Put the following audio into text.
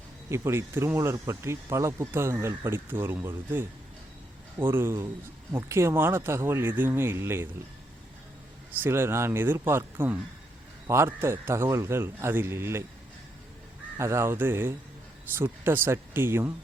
இப்படி திருமூலர் பற்றி பல புத்தகங்கள் படித்து வரும் பொழுது ஒரு முக்கியமான தகவல் எதுவுமே இல்லை. இதில் சில நான் எதிர்பார்க்கும் பார்த்த தகவல்கள் அதில் இல்லை. அதாவது சுட்ட சட்டியும்.